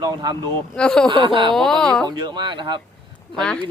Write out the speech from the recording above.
ลองทำดู โอ้โห เพราะตอนนี้ของเยอะมากนะครับใครมีวิ